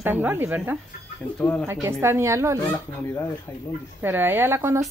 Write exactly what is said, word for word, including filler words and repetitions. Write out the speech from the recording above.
Loli, ¿verdad? En todas las Aquí está Niña Loli. Todas las comunidades hay lolis. Pero a ella la conocí.